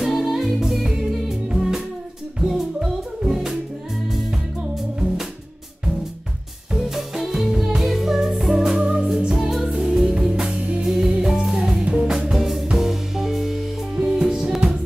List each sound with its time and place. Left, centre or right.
0.0 s music: centre
6.8 s music: centre
8.7 s music: right
9.3 s music: centre
13.9 s music: centre